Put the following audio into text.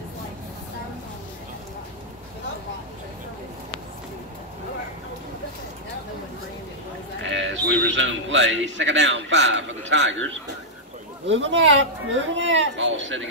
As we resume play, second down, 5 for the Tigers. Move them out. Move them out. Ball sitting.